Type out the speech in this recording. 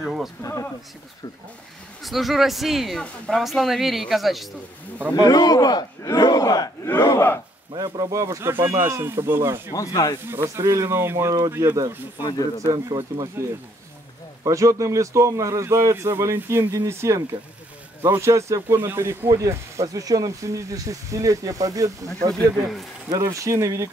Господи. Служу России, православной вере и казачеству. Люба! Люба! Люба! Моя прабабушка Панасенко была. Он знает. Расстрелянного моего деда Гриценкова Тимофея. Почетным листом награждается Валентин Денисенко за участие в конном переходе, посвященном 76-летию победы годовщины Великой.